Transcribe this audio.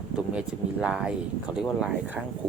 ตัวเมียจะมีลาย เขาเรียกว่าลายข้างพุง